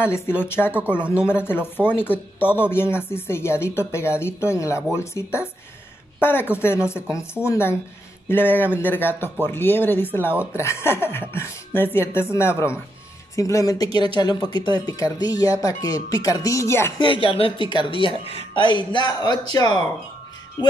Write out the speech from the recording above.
Al estilo Chaco, con los números telefónicos y todo bien así selladito, pegadito en las bolsitas, para que ustedes no se confundan y le vayan a vender gatos por liebre, dice la otra. No es cierto, es una broma. Simplemente quiero echarle un poquito de picardía para que... ¡Picardía! Ya no es picardía. ¡Ay, no! ¡8!